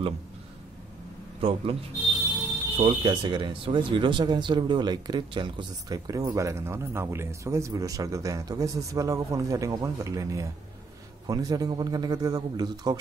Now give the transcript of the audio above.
Problem solve कैसे करें। So guys, video start करने से पहले वीडियो को लाइक करें, चैनल को सब्सक्राइब करें और बेल आइकन दबाना ना भूलें। So guys, video start करते हैं। तो गाइस, सबसे पहले आपको फ़ोन की सेटिंग ओपन कर लेनी है। फ़ोन की सेटिंग ओपन करने के बाद आपको ब्लूटूथ का